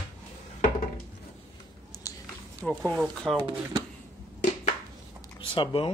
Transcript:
Vou colocar o sabão.